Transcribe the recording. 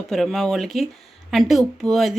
మా వాళ్ళకి. అంటే ఉప్పు అది.